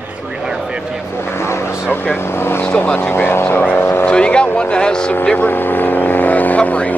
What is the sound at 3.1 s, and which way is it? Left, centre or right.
Speech, left.